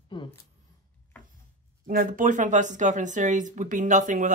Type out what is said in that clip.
You know, the Boyfriend versus Girlfriend series would be nothing without